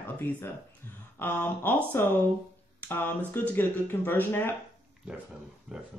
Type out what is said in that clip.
A visa. Also, it's good to get a good conversion app. Definitely, definitely.